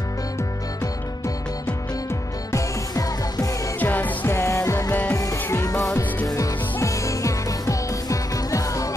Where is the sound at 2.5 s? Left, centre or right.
Left.